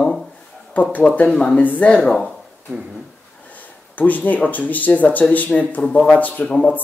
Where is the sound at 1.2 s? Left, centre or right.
Centre.